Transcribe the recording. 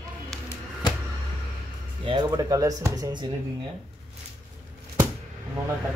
ஏகப்பட்ட colours and designs இருக்குங்க. ஒன்று ஒன்றா.